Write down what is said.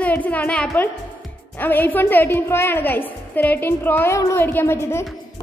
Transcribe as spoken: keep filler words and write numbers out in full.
മേടിച്ചതാണ് apple iPhone thirteen pro ആണ് guys. Thirteen പ്രോയേ ഉള്ളൂ മേടിക്കാൻ പറ്റിയത്.